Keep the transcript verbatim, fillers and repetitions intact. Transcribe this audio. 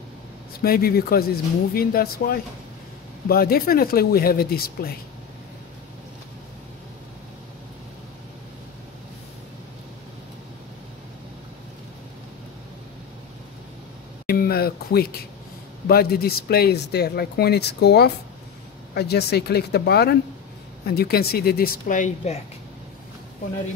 It's maybe because it's moving, that's why. But definitely we have a display. Uh, quick, but the display is there. Like when it's go off, I just say click the button and you can see the display back.